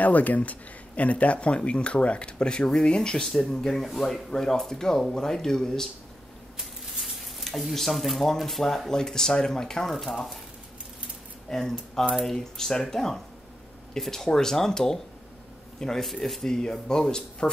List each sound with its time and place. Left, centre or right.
0.0 s speech: left; by 5.9 s centre
7.4 s speech: centre
11.5 s speech: centre